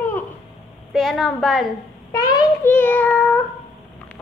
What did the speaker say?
Te, ano hambal? Thank you.